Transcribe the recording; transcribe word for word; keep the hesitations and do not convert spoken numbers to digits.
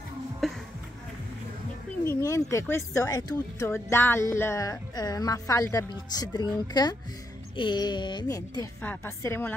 E quindi niente, questo è tutto dal eh, Mafalda Beach Drink e niente, fa, passeremo la